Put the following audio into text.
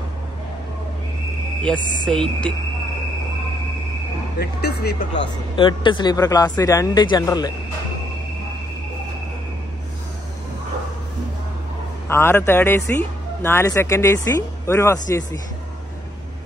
S8. 8 sleeper class. 8 sleeper class, 2 general, 6 third AC, 4 second AC, ഒരു first AC.